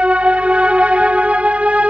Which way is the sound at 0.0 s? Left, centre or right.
Right.